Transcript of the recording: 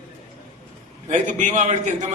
రైతు బీమా పెడితే ఎంత?